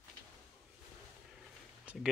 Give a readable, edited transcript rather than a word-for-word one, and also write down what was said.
It's a good